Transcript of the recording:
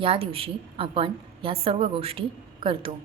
या दिवशी आपण या सर्व गोष्टी करतो.